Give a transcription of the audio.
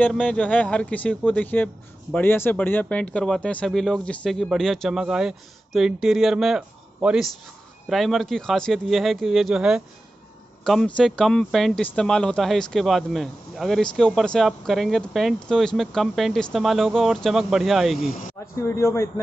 में जो है हर किसी को देखिए बढ़िया से बढ़िया पेंट करवाते हैं सभी लोग, जिससे कि बढ़िया चमक आए। तो इंटीरियर में और इस प्राइमर की खासियत ये है कि ये जो है कम से कम पेंट इस्तेमाल होता है। इसके बाद में अगर इसके ऊपर से आप करेंगे तो पेंट, तो इसमें कम पेंट इस्तेमाल होगा और चमक बढ़िया आएगी। आज की वीडियो में इतना।